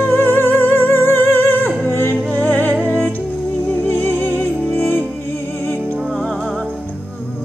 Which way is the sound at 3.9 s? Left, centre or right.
Left.